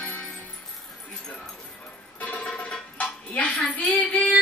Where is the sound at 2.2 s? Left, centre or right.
Left.